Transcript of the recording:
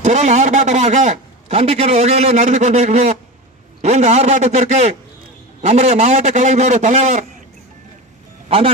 திரள் ஆர்ப்பாட்டமாக கண்டிக்கிற வகையிலே நடந்து கொண்டிருக்கிறோம். இந்த ஆர்ப்பாட்டத்திற்கு நம்முடைய மாவட்ட கழகத்தினுடைய தலைவர் அண்ணன்.